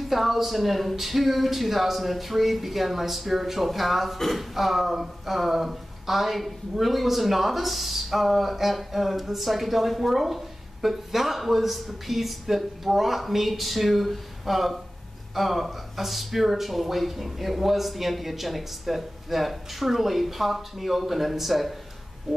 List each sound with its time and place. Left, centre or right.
0.1 s speech: centre